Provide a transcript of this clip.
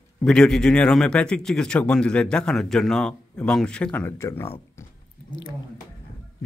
ভিডিওটি junior homeopathic চিকিৎসক বন্ধুদের দেখানোর জন্য এবং শেখানোর জন্য।